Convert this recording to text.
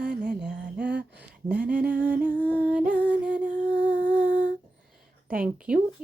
La la la na na na na na na. Thank you.